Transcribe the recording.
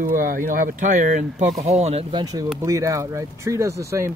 You know, have a tire and poke a hole in it, eventually it will bleed out, right? The tree does the same